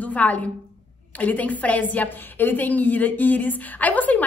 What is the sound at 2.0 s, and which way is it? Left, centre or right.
A woman's voice, left.